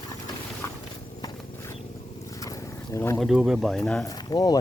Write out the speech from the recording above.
เดี๋ยวลองมาดูบ่อยๆนะโอ้